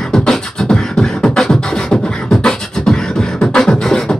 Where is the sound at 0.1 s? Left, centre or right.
Centre.